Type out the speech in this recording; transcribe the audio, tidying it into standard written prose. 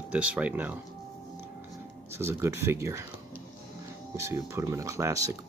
This right now. This is a good figure. Let me see, you put him in a classic.